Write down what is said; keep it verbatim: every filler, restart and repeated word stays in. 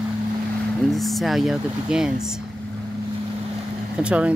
And this is how yoga begins. Controlling.